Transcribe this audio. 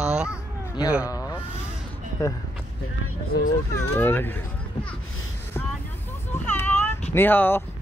你好。你好。